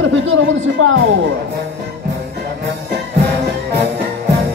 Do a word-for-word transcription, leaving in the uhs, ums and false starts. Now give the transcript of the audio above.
Prefeitura Municipal.